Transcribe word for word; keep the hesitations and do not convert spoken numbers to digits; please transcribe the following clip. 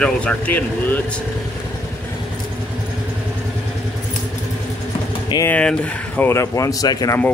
Those are Kenwoods. And hold up one second, I'm